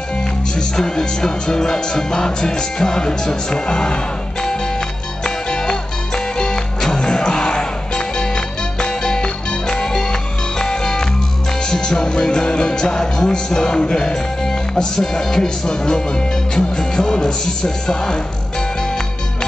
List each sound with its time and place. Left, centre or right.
0.6 s music: centre